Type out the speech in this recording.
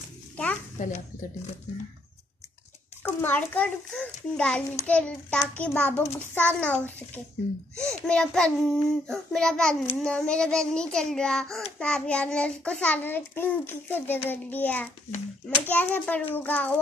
क्या? पहले आपकी कटिंग करते हैं। को मारकर डाल देते ताकि बाबा गुस्सा ना हो सके। मेरा पेन नहीं चल रहा, मैं आप ने इसको सारा पिंक कर दिया, मैं कैसे पढ़ूंगा?